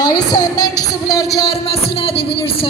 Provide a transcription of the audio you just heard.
Ayı səndən küsüblər, cəriməsi nədir bilirsən?